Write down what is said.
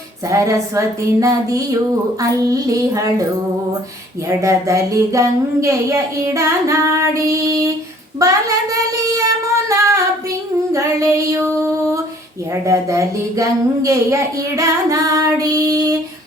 ಸರಸ್ವತಿ ನದಿಯು ಅಲ್ಲಿಹಳು. ಎಡದಲ್ಲಿ ಗಂಗೆಯ ಇಡನಾಡಿ, ಬಲದಲ್ಲಿ ಯಮುನಾ ಪಿಂಗಳೆಯು. ಎಡದಲ್ಲಿ ಗಂಗೆಯ ಇಡನಾಡಿ.